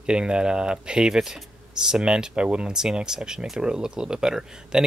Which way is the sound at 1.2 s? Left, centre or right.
Centre.